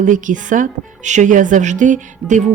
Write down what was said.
Великий сад, що я завжди дивувалася.